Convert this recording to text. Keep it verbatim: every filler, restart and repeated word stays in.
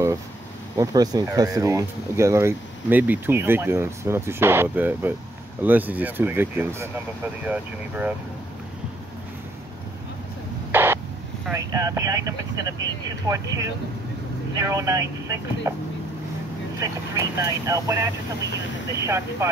Of. One person in custody. I got like maybe two victims. We're not too sure about that, but allegedly just two victims. Number for the uh, Geneva Ave. All right, uh, the I number is going to be two four two, zero nine six, six three nine. Uh, what address are we using? The shots fired.